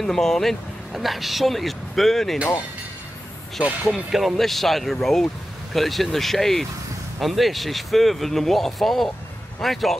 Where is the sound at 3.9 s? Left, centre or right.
Centre.